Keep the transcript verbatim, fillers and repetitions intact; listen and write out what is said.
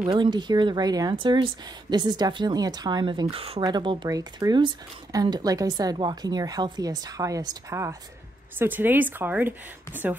Willing to hear the right answers, this is definitely a time of incredible breakthroughs. And like I said, walking your healthiest, highest path. So today's card, so